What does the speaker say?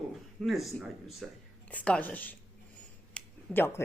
Не знаю, зая. Скажеш. Дякую.